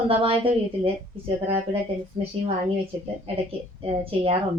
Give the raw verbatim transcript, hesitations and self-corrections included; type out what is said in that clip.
സ്വന്തമായിട്ട് വീട്ടിൽ ഫിസിയോതെറാപ്പിയുടെ tense machine വാങ്ങി വെച്ചിട്ട് ഇടയ്ക്ക് ചെയ്യാറുണ്ട്.